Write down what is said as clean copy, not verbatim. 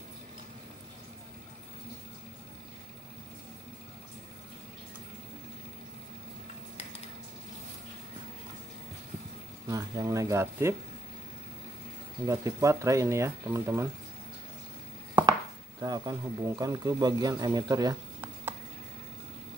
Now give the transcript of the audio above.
Nah, yang negatif baterai ini ya teman-teman, kita akan hubungkan ke bagian emitter ya.